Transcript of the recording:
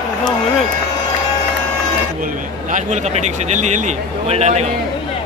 Ball में last ball का prediction, जल्दी जल्दी बॉल डालेगा।